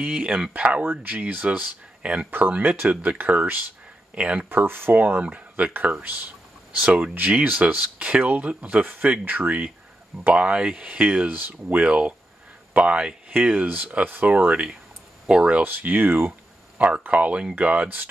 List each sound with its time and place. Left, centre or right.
0.0 s speech: centre
4.5 s speech: right
10.3 s speech: centre
15.6 s speech: right
16.7 s speech: right